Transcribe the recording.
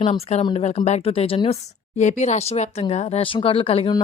నమస్కారం అండి. Welcome back to Teja news. AP రాష్ట్ర వ్యాప్తంగా రేషన్ కార్డులు కలిగి ఉన్న